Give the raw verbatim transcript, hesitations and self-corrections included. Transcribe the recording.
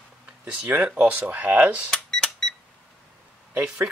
This unit also has a frequency.